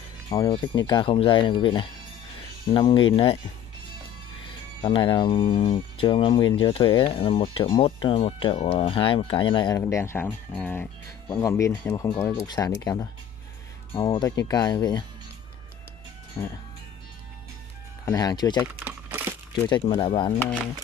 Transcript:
Audio Technica không dây này quý vị này, 5.000 đấy. Con này là chưa 5.000 chưa thuế là 1,1 triệu, 1,2 triệu một cái như này, đèn sáng này. Vẫn còn pin nhưng mà không có cái cục sạc đi kèm thôi. Audio Technica quý vị nhé. Đấy. Con này hàng chưa check mà đã bán.